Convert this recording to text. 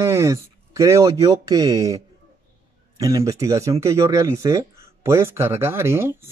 Creo yo que en la investigación que yo realicé, puedes cargar, ¿eh?